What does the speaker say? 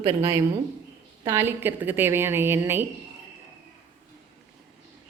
பெருங்காயமும், தாளிக்கிறதுக்கு தேவையான எண்ணெய்.